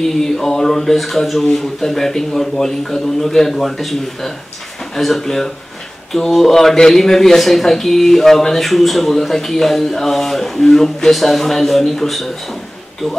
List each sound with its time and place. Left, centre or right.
0.0 s speech: centre